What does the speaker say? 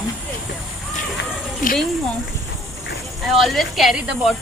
Being home, I always carry the bottle.